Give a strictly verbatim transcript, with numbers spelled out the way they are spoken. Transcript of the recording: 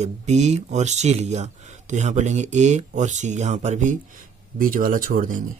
B और सी लिया तो यहाँ पर लेंगे ए और सी, यहाँ पर भी बीच वाला छोड़ देंगे।